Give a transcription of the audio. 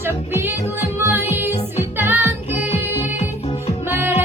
Щоб квітли мої світанки.